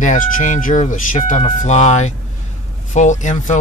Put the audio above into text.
Dash changer, the shift on the fly, full info.